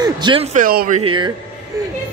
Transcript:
Gym fail over here.